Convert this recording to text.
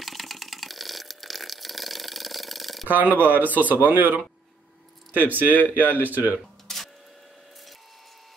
Karnabaharı sosa banıyorum. Tepsiye yerleştiriyorum.